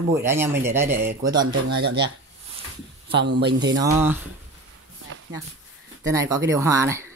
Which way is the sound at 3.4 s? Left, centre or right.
Right.